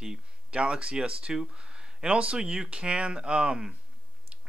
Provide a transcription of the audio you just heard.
The Galaxy S2. And also you can